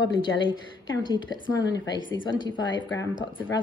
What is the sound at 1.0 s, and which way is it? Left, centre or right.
Speech, centre.